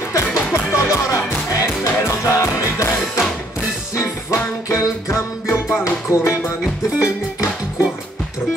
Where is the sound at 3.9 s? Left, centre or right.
Left.